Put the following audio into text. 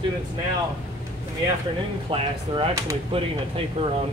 Students now in the afternoon class, they're actually putting a taper on.